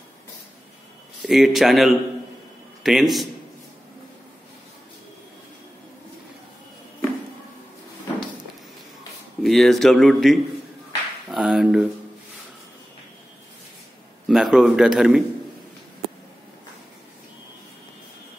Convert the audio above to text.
8 channel TENS, SWD and microwave diathermy.